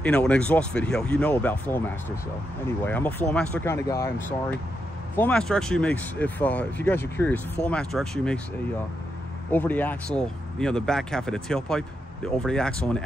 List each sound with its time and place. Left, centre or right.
0.0 s speech: centre
9.5 s speech: centre